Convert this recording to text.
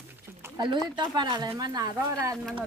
Saluditos para la hermana Dora, hermano.